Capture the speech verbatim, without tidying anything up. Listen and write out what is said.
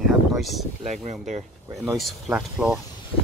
You have nice leg room there with a nice flat floor.